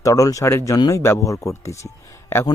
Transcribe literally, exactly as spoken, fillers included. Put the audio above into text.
তরল সারের জন্যই ব্যবহার করতেছি। এখন।